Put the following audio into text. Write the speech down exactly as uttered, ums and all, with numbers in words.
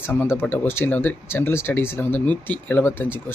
சம்மந்தப்பட்ட கொஸ்டினில் வந்து ஜென்ரல் ஸ்டடீஸில் வந்து நூற்றி எழுபத்தஞ்சு.